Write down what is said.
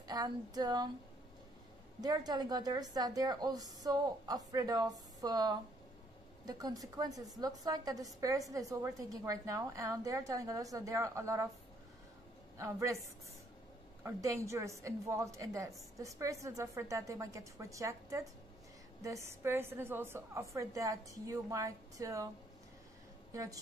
And they're telling others that they're also afraid of the consequences. Looks like that this person is overthinking right now, and they're telling others that there are a lot of risks or dangers involved in this. This person is afraid that they might get rejected. This person is also afraid that you might